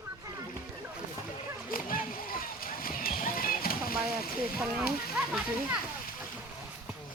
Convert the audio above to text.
সবাই আছে এখানে, এই যে।